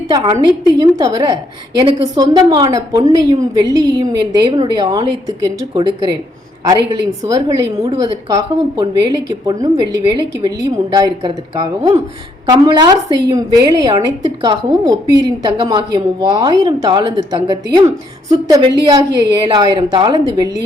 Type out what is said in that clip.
அனைத்தையும் தவிர எனக்கு சொந்தமான பொன்னையும் வெள்ளியையும் என் தேவனுடைய ஆலயத்துக்கென்று கொடுக்கிறேன். அறைகளின் சுவர்களை மூடுவதற்காகவும் பொன் வேலைக்கு பொன்னும் வெள்ளி வேலைக்கு வெள்ளியும் உண்டாயிருக்கிறதுக்காகவும் கம்மலார் செய்யும் வேலை அனைத்திற்காகவும் ஒப்பீரின் தங்கமாகிய 3000 தாலந்து தங்கத்தையும் சுத்த வெள்ளியாகிய 7000 தாலந்து வெள்ளி.